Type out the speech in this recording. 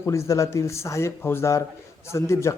Police दलातील सहाय्यक फौजदार संदीप.